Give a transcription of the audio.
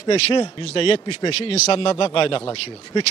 %75'i insanlardan kaynaklaşıyor.